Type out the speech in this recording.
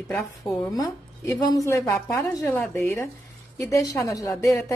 Para a forma e vamos levar para a geladeira e deixar na geladeira até